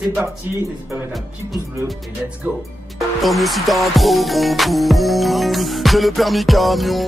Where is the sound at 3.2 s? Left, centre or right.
Centre.